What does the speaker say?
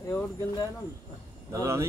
اے اٹھ گھندا ہے نا۔ نظر آندی۔